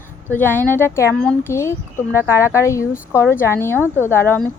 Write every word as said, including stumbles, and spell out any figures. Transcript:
তো জানি না এটা কেমন কি, তোমরা কারা কারা ইউজ করো জানিও। তো দাঁড়াও, আমি।